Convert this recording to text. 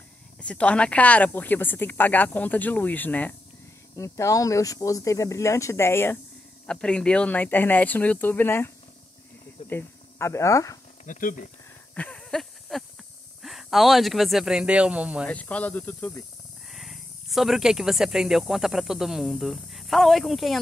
Se torna cara, porque você tem que pagar a conta de luz, né? Então, meu esposo teve a brilhante ideia, aprendeu na internet, no YouTube, né? Hã? No YouTube. Aonde que você aprendeu, mamãe? Na escola do YouTube. Sobre o que que você aprendeu? Conta pra todo mundo. Fala oi com quem é.